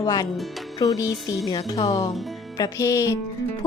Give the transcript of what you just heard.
วัลครูดีศรีเหนือคลอง ประเภท